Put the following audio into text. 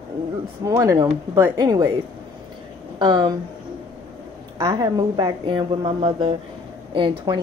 It's one of them. But anyways, I had moved back in with my mother in